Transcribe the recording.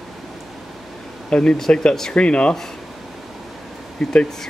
I need to take that screen off. You take the